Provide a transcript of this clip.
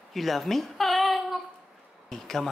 You love me? Come on.